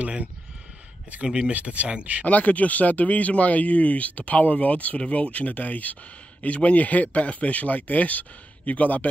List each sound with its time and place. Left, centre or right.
1.2 s speech: centre
2.2 s speech: left